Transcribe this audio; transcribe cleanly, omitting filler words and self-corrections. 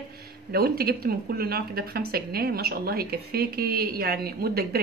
لو انت جبت من كل نوع كده ب5 جنيه ما شاء الله هيكفيكي يعني مده كبيرة.